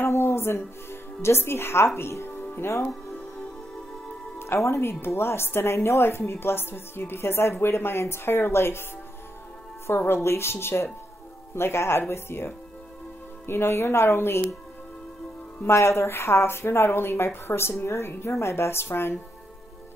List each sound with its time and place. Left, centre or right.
0.0 s a woman's voice: left
4.6 s a woman's voice: left
9.8 s a woman's voice: left
15.6 s a woman's voice: left